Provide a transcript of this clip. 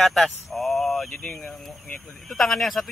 Atas. Oh, jadi ngikut. Itu tangan yang satu.